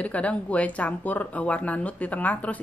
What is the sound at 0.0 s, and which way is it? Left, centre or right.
Speech, centre.